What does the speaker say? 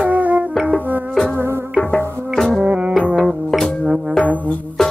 (no speech)